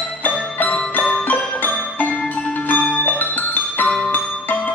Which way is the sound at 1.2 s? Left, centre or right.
Left.